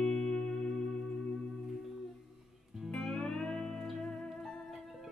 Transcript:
(no speech)